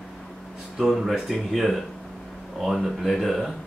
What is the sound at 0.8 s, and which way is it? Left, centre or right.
Speech, centre.